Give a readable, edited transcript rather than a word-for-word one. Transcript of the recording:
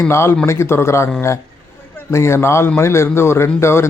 4 மணிக்கு திறக்கிறாங்கங்க. நீங்கள் 4 மணிலேருந்து ஒரு 2 ஹவர்.